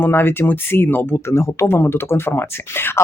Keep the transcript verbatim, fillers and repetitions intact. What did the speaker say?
Навіть емоційно бути не готовими до такої інформації.